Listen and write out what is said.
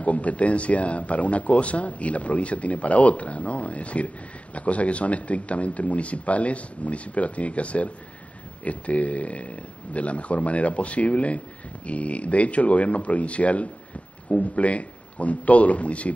Competencia para una cosa y la provincia tiene para otra, ¿no? Es decir, las cosas que son estrictamente municipales, el municipio las tiene que hacer de la mejor manera posible y de hecho el gobierno provincial cumple con todos los municipios.